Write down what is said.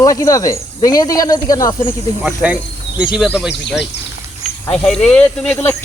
কিভাবে? দেখি এদিকে না, এদিকে না আছে নাকি দেখি। আমার ঠ্যাং বেশি ব্যথা পাইছি ভাই। হাই হাই রে, তুমি এগুলো।